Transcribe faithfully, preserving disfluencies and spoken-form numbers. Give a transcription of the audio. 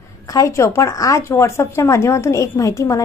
खायचो, पण आज व्हॉट्सअपच्या माध्यमातून एक माहिती मला.